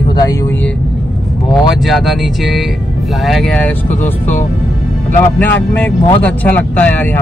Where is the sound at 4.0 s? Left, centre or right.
Left.